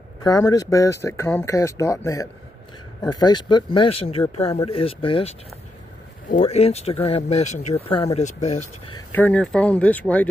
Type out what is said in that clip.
primeredisbest@comcast.net, or Facebook Messenger, Primered is Best, or Instagram Messenger, Primered is Best. Turn your phone this way.